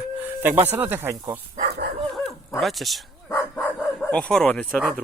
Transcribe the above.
Так, Бася, ну тихенько. Бачиш? Охорониця на.